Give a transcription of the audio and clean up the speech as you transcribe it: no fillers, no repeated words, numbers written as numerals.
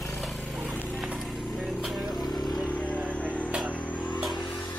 (no speech)